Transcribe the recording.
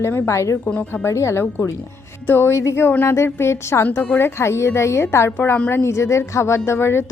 আমি বাইরের কোনো খাবারই অ্যালাউ করি না। তো ওইদিকে ওনাদের পেট শান্ত করে খাইয়ে দাইয়ে তারপর আমরা নিজেদের খাবার দাবারের।